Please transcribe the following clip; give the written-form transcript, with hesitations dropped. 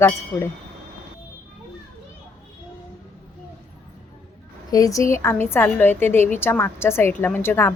बघाच पुढे. हे जी आम्ही चाललोय ते देवीच्या मागच्या साईडला, म्हणजे.